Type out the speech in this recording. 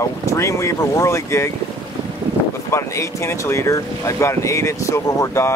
Dreamweaver Whirligig with about an 18-inch leader. I've got an 8-inch Silver Hordade